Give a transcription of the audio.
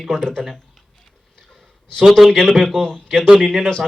ಇಟ್ಕೊಂಡಿರ್ತಾನೆ. ಸೋತೋನ್ ಗೆಲ್ಲಬೇಕು, ಗೆದ್ದು ನಿನ್ನೇನೋ.